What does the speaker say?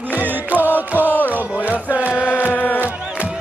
に心燃やせ。